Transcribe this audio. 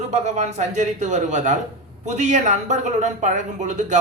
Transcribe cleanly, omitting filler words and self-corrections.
பகவான் சஞ்சரித்து வருவதால் புதிய நண்பர்களுடன் பழகும் பொழுது